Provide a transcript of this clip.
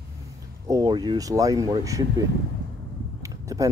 Or use lime where it should be, depending.